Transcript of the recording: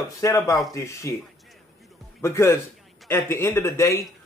Upset about this shit. Because at the end of the day,